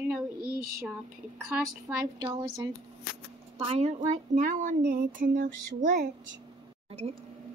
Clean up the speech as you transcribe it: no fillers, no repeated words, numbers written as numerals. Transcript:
Nintendo eShop. It cost $5 and buy it right now on the Nintendo Switch. Got it.